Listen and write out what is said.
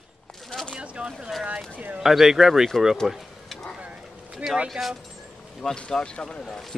Romeo's going for the ride too. I babe, grab Rico real quick. Come here, Rico. You want the dogs coming or not?